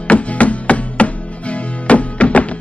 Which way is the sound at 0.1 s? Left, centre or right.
Left.